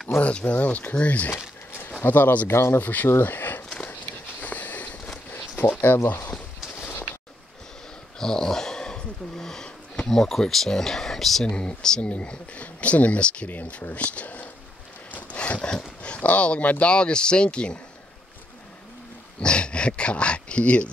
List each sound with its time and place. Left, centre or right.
0.2 s speech: left
2.5 s speech: left
2.8 s speech: left
3.1 s a sound: left
4.4 s a sound: left
8.2 s speech: centre
11.4 s speech: centre
12.1 s speech: left
15.3 s a sound: left
16.0 s speech: left
19.4 s speech: left